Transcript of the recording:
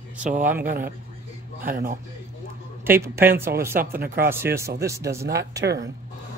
So I'm gonna, I don't know, tape a pencil or something across here so this does not turn.